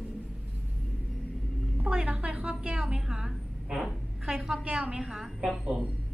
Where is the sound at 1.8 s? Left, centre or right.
Right.